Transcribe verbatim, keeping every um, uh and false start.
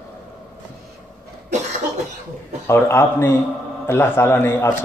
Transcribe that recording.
और आपने अल्लाह ताला ने आप।